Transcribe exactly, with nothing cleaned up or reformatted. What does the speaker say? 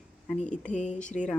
आणि इथे श्रीराम.